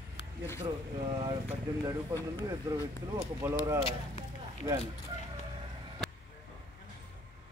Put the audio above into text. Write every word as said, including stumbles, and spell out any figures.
ఇద్దరు పద్దెనిమిది అడుగు పందులు, ఇద్దరు వ్యక్తులు, ఒక బొలెరో వ్యాన్.